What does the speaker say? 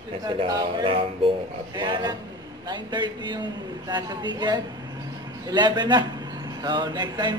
Yan sila Rambo at Maha. Kaya lang, 9:30 yung nasa ticket. 11 na. So, next time.